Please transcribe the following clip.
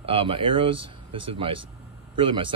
My arrows, this is really my